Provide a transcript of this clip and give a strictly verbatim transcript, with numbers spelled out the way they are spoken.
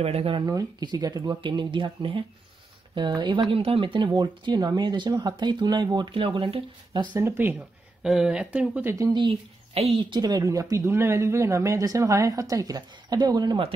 වැඩ කරන්න ඕනේ. කිසි ගැටලුවක් එන්න විදිහක් නැහැ. ඒ වගේම තමයි මෙතන වෝල්ටේජ් නවය දශම හතයි තුනයි වෝල්ට් කියලා ඔයගලන්ට ලස්සනට පේනවා. ඇත්තටම කිව්වොත් එතෙන්දී ඇයි එච්චර වැඩි වුනේ? අපි දුන්න වැලියු එක නවය දශම හයයි හතයි කියලා. හැබැයි ඔයගලන්ට මතක.